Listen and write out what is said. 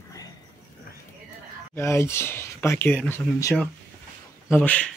Guys पाक्यो, हेर्न सक्नुहुन्छ। ल बस।